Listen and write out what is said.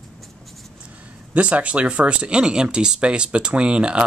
This actually refers to any empty space between